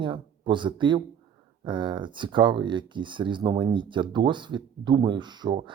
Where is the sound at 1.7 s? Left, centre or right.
Centre.